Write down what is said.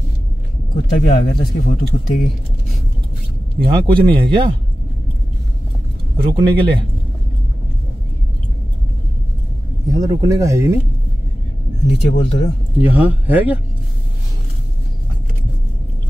कुत्ता भी आ गया था, इसकी फोटो कुत्ते की। यहाँ कुछ नहीं है क्या रुकने के लिए? यहाँ तो रुकने का है ही नहीं। नीचे बोलते रहो। यहाँ है क्या?